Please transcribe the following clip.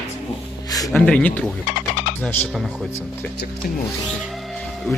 Андрей, не трогай. Знаешь, что там находится внутри. Це как ты можешь?